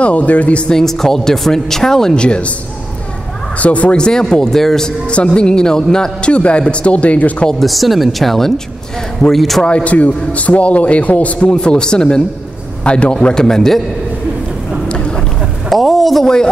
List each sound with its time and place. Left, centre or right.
0.0 s a man's voice: left
0.7 s speech: centre
2.2 s a man's voice: left
3.5 s speech: left; by 4.9 s centre
5.1 s a man's voice: left
7.4 s speech: centre
9.6 s speech: centre
9.8 s a man's voice: left; by 13.8 s centre
15.7 s speech: centre